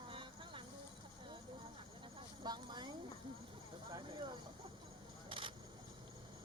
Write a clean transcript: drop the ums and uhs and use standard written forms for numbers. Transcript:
ข้างหลังดู ดูข้างหลังด้วยนะคะ บังไหม ซ้ายเลย